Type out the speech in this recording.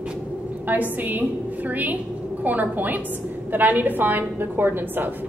I see three corner points that I need to find the coordinates of.